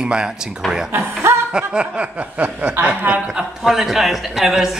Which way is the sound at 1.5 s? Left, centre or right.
Centre.